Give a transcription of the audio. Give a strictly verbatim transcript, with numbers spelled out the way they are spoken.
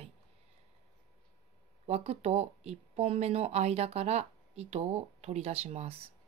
枠といっぽんめの間から糸を取り出します。